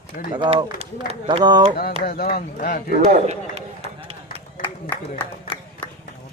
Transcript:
তাকাও তাকাও। দাঁড়ান স্যার, দাঁড়ান। হ্যাঁ, ঠিক আছে।